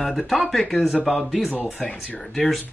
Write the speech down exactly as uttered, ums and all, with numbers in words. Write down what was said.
Uh, the topic is about these little things here. There's